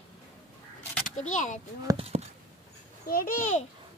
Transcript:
Eddy. எடு.